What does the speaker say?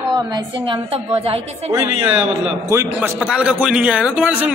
हम तो बजाई के कोई नहीं आया, मतलब कोई अस्पताल का कोई नहीं आया ना तुम्हारे संग?